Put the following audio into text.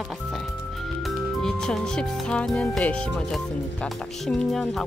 봤어요. 2014년도에 심어졌으니까 딱 10년하고.